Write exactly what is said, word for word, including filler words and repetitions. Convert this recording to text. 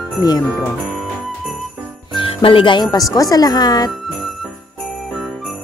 miyembro. Maligayang Pasko sa lahat!